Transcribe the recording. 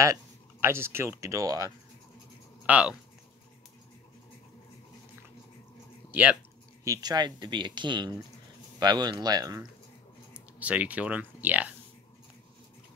I just killed Ghidorah. Oh. Yep, he tried to be a king, but I wouldn't let him. So you killed him? Yeah.